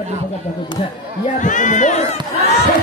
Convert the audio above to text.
Di bagat bagus. Ya, bukun mundur.